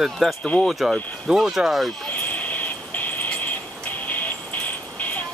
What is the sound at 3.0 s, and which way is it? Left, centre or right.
Vehicle, left.